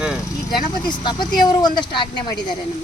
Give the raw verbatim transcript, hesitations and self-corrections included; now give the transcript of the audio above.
ಈ ಗಣಪತಿ ಸ್ಥಪತಿಯವರು ಒಂದಷ್ಟು ಆಜ್ಞೆ ಮಾಡಿದ್ದಾರೆ ನಮಗೆ.